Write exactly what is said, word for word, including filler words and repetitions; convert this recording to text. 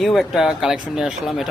New একটা collection নিয়ে আসলাম। এটা।